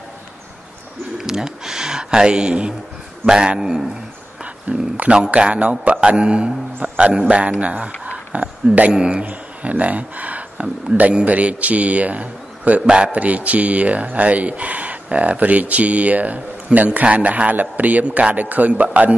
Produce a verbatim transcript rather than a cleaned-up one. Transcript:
ណា ហើយបានក្នុងការនោះ ប្រអិនប្រអិនបានដេញណា ដេញព្រះរាជា ធ្វើបាបព្រះរាជា ហើយព្រះរាជានិងខានហាលព្រាម ការដែលឃើញប្រអិន។